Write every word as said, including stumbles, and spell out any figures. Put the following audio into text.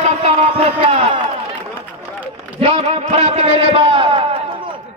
सत्तावा पुरस्कार जब प्राप्त कैले बा।